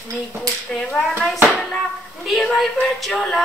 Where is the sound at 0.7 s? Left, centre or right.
Centre.